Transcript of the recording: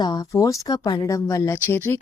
Force గా పడడం వల్ల చెర్రీ.